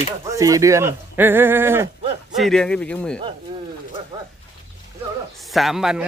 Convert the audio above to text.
4 เดือนเฮ้ย4 เดือนก็อีกจังมือ3 วัน.